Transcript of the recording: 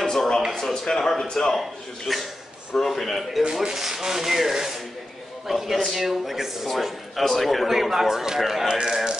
Are on it, so it's kind of hard to tell. She's just groping it. It looks on here Like you gotta do. Like it's This is what we're going for, apparently. Yeah.